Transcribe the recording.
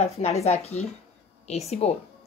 Para finalizar aqui esse bolo.